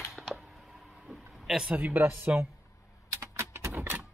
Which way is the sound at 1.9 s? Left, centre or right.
Right.